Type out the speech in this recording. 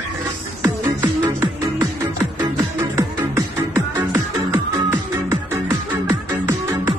(no speech)